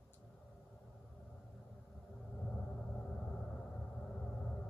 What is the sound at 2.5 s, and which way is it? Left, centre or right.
Rumble, centre.